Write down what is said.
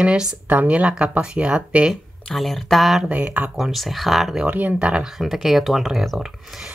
Tienes también la capacidad de alertar, de aconsejar, de orientar a la gente que hay a tu alrededor.